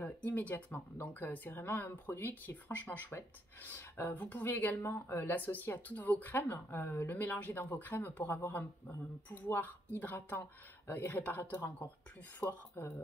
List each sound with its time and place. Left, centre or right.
0.0 s speech: left
11.5 s speech: left
12.4 s speech: left